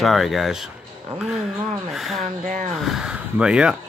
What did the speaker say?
Sorry, guys. Only moment, calm down. But yeah.